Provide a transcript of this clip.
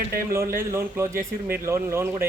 Time loan లేదు, loan close చేసి మీరు లోన్ కూడా.